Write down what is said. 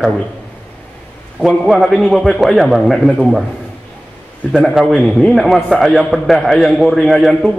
Kahwin. Kurang-kurang hari ni berapa ekor ayam bang nak kena tumbang? Kita nak kahwin ni. Ni nak masak ayam pedas, ayam goreng, ayam tu.